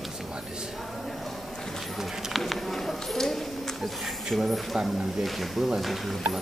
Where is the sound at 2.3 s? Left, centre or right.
Centre.